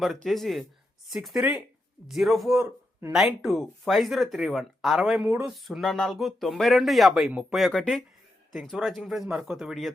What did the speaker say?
వచ్చేసి 6304925031, 6304925031. Thanks for watching, friends. మరికొత్త video.